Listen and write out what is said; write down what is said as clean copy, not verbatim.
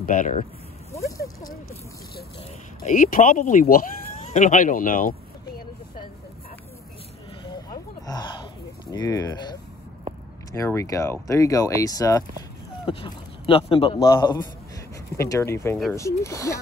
Better. What if this guy was a piece of shit, though? He probably was. I don't know. At the end of the sentence and passing would be a funeral. I want to pass would be a funeral. Yeah. There we go. There you go, Asa. Nothing but love. My dirty fingers. Yeah.